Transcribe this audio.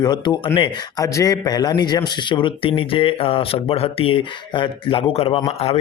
હતું અને આજે પહેલાંની જેમ શિષ્યવૃત્તિની જે સગવડ હતી એ લાગુ કરવામાં આવે.